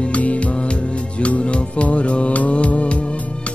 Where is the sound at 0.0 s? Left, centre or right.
Left.